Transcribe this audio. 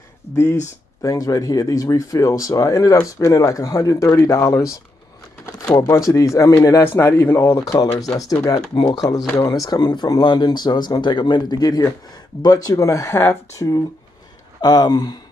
These things right here, these refills. So I ended up spending like $130 for a bunch of these. I mean, and that's not even all the colors. I still got more colors going. It's coming from London, so it's going to take a minute to get here. But you're going to have to